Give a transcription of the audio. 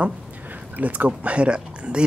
So let's go ahead and